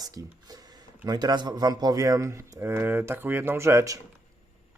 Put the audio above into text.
No i teraz Wam powiem taką jedną rzecz.